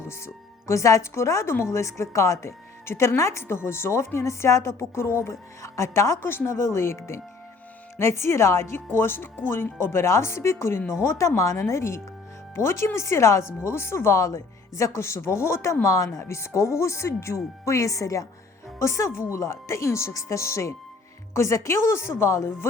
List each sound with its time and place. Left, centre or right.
0.7 s speech: left